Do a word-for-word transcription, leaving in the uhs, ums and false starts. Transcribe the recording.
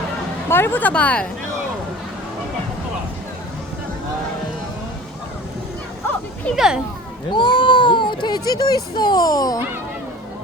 말 보자, 말. 어, pig. 오, 돼지도 있어.